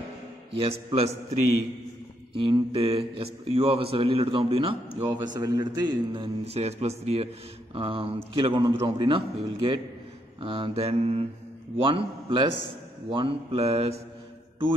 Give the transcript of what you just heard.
S plus 3 into s u of s வெளியில் எடுத்தோம் அப்படின்னா, u of s வெளியில் எடுத்து இந்த s plus 3 கீழே கொண்டு வந்துட்டோம் அப்படின்னா, we will get then 1 plus 1 plus 2.